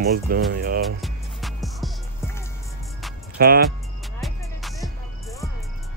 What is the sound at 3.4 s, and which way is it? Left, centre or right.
Speech, right.